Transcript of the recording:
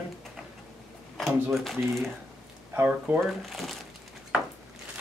Comes with the power cord.